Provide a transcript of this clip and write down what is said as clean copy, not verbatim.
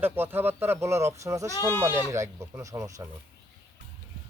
একটা কথাবার্তা বলার অপশন আছে, সম্মানে আমি রাখবো, কোনো সমস্যা নেই।